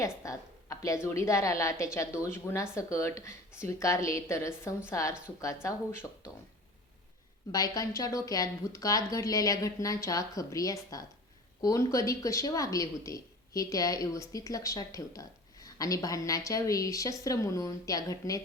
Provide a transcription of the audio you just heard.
असतात. आपल्या जोडीदाराला त्याच्या दोषगुणासकट स्वीकारले तरच संसार सुखाचा होऊ शकतो. बायकांच्या डोक्यात भूतकाळात घडलेल्या घटनांच्या खबरी असतात. कोण कधी कसे वागले होते हे त्या व्यवस्थित लक्षात ठेवतात आणि भांडणाच्या वेळी शस्त्र म्हणून त्या घटनेचा.